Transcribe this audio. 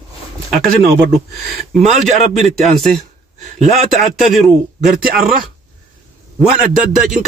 Akkasin nama hubadhu. Maal jedha Rabbiin itti aansee? Laa ta'attadiruu, gartee arra waan adda addaa.